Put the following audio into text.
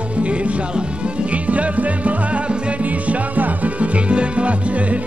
Inšala, Kinder de mlace nišala, kinder mlace.